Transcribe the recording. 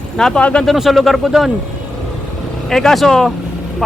Napakaganda nung sa lugar ko doon. Eh kaso,